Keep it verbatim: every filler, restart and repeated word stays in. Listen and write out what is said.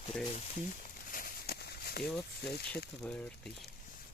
Третій. І оце четвертий.